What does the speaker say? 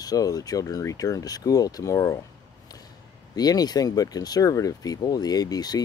So the children return to school tomorrow. The anything but conservative people, the ABC